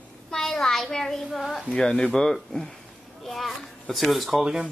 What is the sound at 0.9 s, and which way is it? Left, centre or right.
Speech, centre.